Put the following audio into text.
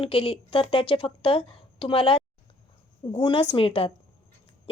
केली तर त्याचे फक्त तुम्हाला गुणच मिळतात.